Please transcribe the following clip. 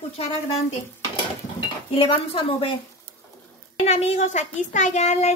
Cuchara grande. Y le vamos a mover. Bien, amigos, aquí está ya la